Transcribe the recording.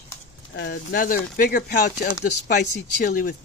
Another bigger pouch of the spicy chili with